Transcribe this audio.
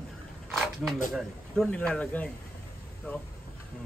Doon lagay. Doon nilalagay. No?